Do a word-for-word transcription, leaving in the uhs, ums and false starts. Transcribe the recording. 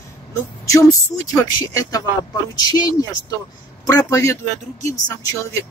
Но в чем суть вообще этого поручения, что, проповедуя другим, сам человек